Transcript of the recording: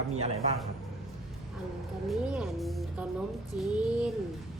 มีอะไรบ้างครับ อันก็มีอันขนมจีน